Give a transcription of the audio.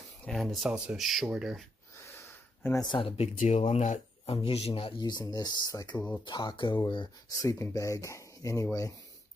And it's also shorter. And that's not a big deal. I'm usually not using this like a little taco or sleeping bag anyway.